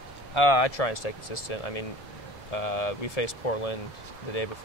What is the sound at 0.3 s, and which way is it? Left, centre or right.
Speech, left.